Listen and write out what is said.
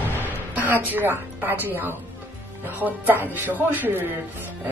八只啊，八只羊，然后宰的时候是。